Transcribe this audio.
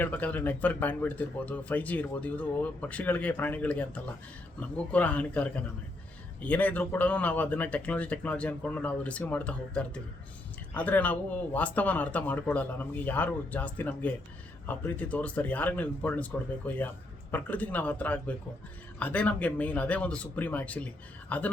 ಹೇಳ್ಬೇಕಾದ್ರೆ network bandwidth ಇರ್ಬೋದು, 5G ಇರ್ಬೋದು, ಇದು ಪಕ್ಷಿಗಳಿಗೆ, ಪ್ರಾಣಿಗಳಿಗೆ ಅಂತಲ್ಲ, ನಮಗೂ ಕೂಡ ಹಾನಿಕಾರಕ. ನಮಗೆ ಏನೇ ಇದ್ರೂ ಕೂಡ ನಾವು ಅದನ್ನು ಟೆಕ್ನಾಲಜಿ ಟೆಕ್ನಾಲಜಿ ಅಂದ್ಕೊಂಡು ನಾವು ರಿಸೀವ್ ಮಾಡ್ತಾ ಹೋಗ್ತಾ ಇರ್ತೀವಿ. ಆದರೆ ನಾವು ವಾಸ್ತವನ ಅರ್ಥ ಮಾಡ್ಕೊಳ್ಳಲ್ಲ. ನಮಗೆ ಯಾರು ಜಾಸ್ತಿ ನಮಗೆ ಆ ಪ್ರೀತಿ ತೋರಿಸ್ತಾರೆ, ಯಾರಿಗೆ ನಾವು ಇಂಪಾರ್ಟೆನ್ಸ್ ಕೊಡಬೇಕು, ಪ್ರಕೃತಿಗೆ ನಾವು ಹತ್ರ ಆಗಬೇಕು, ಅದೇ ನಮಗೆ ಮೇಯ್ನ್, ಅದೇ ಒಂದು ಸುಪ್ರೀಂ ಆ್ಯಕ್ಚುಲಿ. ಅದನ್ನು.